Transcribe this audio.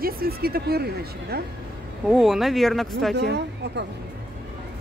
Рождественский такой рыночек, да? О, наверное, кстати. Ну да. А как же?